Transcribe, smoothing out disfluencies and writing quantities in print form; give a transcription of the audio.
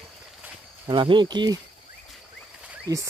Ela vem aqui e